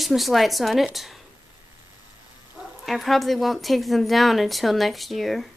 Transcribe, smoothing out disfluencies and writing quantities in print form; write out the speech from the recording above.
Christmas lights on it. I probably won't take them down until next year.